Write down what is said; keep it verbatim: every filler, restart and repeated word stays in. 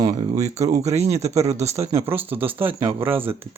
Україні тепер достатньо, просто достатньо вразити.